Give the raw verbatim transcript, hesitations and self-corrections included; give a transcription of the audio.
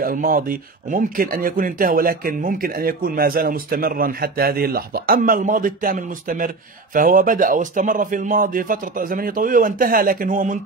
الماضي، وممكن أن يكون انتهى، ولكن ممكن أن يكون ما زال مستمرا حتى هذه اللحظة. أما الماضي التام المستمر فهو بدأ واستمر في الماضي فترة زمنية طويلة وانتهى، لكن هو.